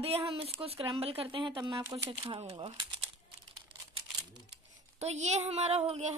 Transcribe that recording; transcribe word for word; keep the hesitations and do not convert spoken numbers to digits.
अभी हम इसको स्क्रैम्बल करते हैं, तब मैं आपको सिखाऊंगा। तो ये हमारा हो गया।